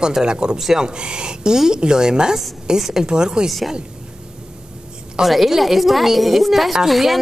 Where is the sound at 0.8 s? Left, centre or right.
Right.